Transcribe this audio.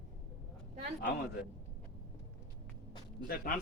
ஆமாம் சார், இந்த.